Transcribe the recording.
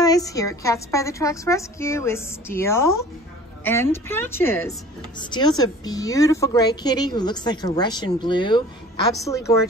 Guys, here at Cats by the Tracks Rescue is Steel and Patches. Steel's a beautiful gray kitty who looks like a Russian blue. Absolutely gorgeous.